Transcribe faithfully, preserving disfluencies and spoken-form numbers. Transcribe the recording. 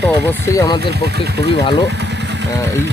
তো অবশ্যই আমাদের পক্ষে খুবই ভালো। এই।